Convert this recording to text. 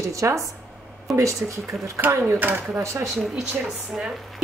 Pişireceğiz. 15 dakikadır kaynıyordu arkadaşlar. Şimdi içerisine